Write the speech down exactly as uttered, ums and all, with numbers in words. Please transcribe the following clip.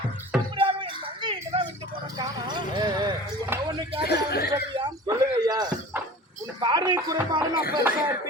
இப்படியாக என் தங்கை இங்கதான் விட்டு போன காணோம். ஒண்ணு ஒண்ணு கேட்கலாம் சொல்றியா? சொல்லுங்க ஐயா. உன் பார்வை குறைபாடு நான் பெருசா.